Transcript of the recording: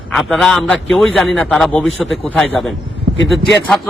আপনারা আমরা কেউই জানি না তারা ভবিষ্যতে কোথায় যাবেন, কিন্তু যে ছাত্র।